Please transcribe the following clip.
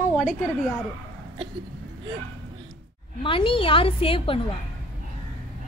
உடைக்கிறது யாரு? மணி யாரு சேவ் பண்ணுவா?